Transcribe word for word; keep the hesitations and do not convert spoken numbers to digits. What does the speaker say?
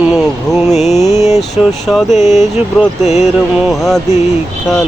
জন্মভূমি এসো স্বদেশ ব্রতের মহাদীক্ষা।